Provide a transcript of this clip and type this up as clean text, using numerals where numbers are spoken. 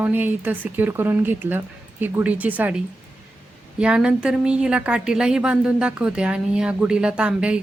हे इथं सिक्युअर करून घेतलं ही गुढीची साडी. यानंतर मी हिला काठीलाही बांधून दाखवते आणि ह्या गुढीला तांब्याही.